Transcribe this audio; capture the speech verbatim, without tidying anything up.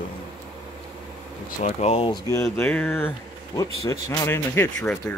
Looks like all's good there. Whoops, it's not in the hitch right there.